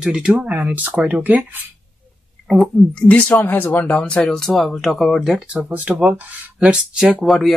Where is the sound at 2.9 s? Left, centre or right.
Left.